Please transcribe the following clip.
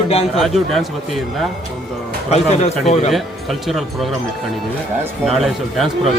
Raju dance ವತಿಯಿಂದ ಒಂದು program ಇಟ್ಕೊಂಡಿದ್ದೀವಿ, ಕಲ್ಚರಲ್ ಪ್ರೋಗ್ರಾಮ್ ಇಟ್ಕೊಂಡಿದ್ದೀವಿ. ನಾಳೆ ಡ್ಯಾನ್ಸ್ ಪ್ರೋಗ್ರಾಮ್.